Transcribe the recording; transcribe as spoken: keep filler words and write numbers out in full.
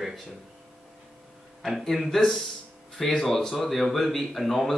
Direction. And in this phase also there will be a normal.